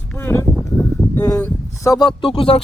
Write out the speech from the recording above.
Bu ürün sabah 9.